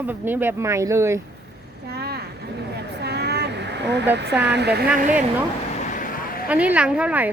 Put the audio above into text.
แบบนี้แบบใหม่เลย จ้า อันนี้แบบสั้น โอ้แบบซานแบบนั่งเล่นเนาะ อันนี้หลังเท่าไหร่